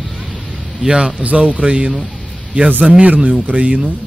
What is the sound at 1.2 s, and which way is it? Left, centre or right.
Speech, right.